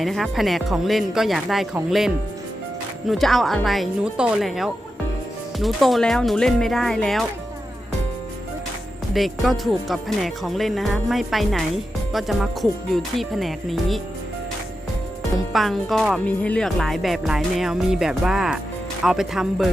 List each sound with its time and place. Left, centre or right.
0.0 s speech: centre
9.1 s speech: centre
15.5 s speech: centre